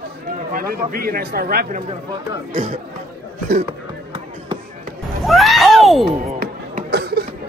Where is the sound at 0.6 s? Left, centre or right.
Right.